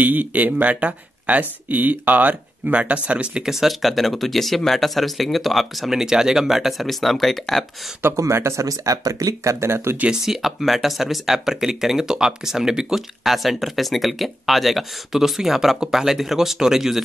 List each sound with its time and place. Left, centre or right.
0.0 s speech: right
3.4 s speech: centre
5.9 s speech: centre
8.2 s speech: right
10.2 s speech: centre